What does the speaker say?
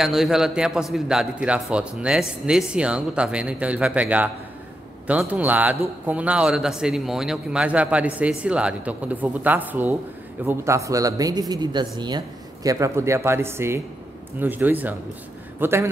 A noiva ela tem a possibilidade de tirar fotos nesse ângulo, tá vendo? Então ele vai pegar tanto um lado, como na hora da cerimônia, o que mais vai aparecer é esse lado. Então quando eu for botar a flor, eu vou botar a flor ela bem divididazinha, que é para poder aparecer nos dois ângulos. Vou terminar.